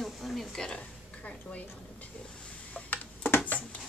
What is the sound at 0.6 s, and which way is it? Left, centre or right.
Speech, centre.